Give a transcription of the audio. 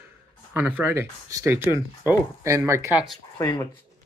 On a Friday. Stay tuned. Oh, and my cat's playing with.